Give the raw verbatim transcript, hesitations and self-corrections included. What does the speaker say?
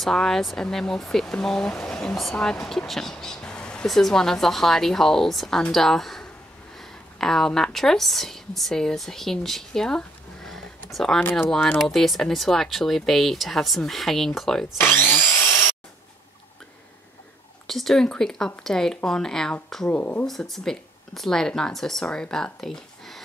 Size, and then we'll fit them all inside the kitchen. This is one of the hidey holes under our mattress. You can see there's a hinge here. So I'm gonna line all this, and this will actually be to have some hanging clothes in there. Just doing a quick update on our drawers. It's a bit, it's late at night, so sorry about the